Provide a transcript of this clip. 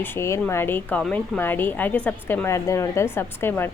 Share ಮಾಡಿ, comment ಮಾಡಿ. ಹಾಗೆ ಸಬ್ಸ್ಕ್ರೈಬ್ ಮಾಡದೆ ನೋಡಿದ್ರೆ ಸಬ್ಸ್ಕ್ರೈಬ್ ಮಾಡಿ.